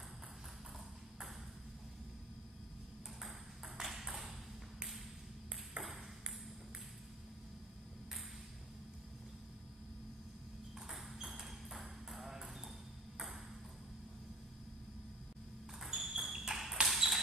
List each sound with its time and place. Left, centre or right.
3.2 s ping: centre
5.8 s ping: right
10.9 s ping: centre
15.8 s a sound: centre